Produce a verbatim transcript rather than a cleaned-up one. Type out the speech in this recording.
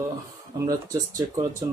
আমরা just check করার জন্য।